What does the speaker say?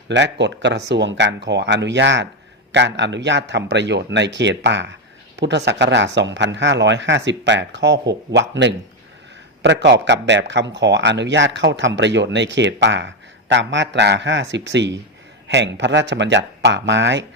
และกฎกระทรวงการขออนุญาต การอนุญาตทำประโยชน์ในเขตป่า พุทธศักราช 2558 ข้อ 6 วรรค 1 ประกอบกับแบบคำขออนุญาตเข้าทำประโยชน์ในเขตป่า ตามมาตรา 54 แห่งพระราชบัญญัติป่าไม้